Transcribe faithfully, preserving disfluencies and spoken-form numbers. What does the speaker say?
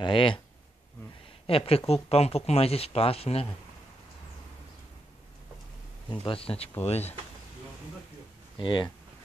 Ah, é? É, pra ocupar um pouco mais de espaço, né? Tem bastante coisa. É.